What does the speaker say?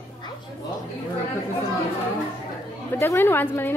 We're gonna put this in on its own. Put the green ones, Melina.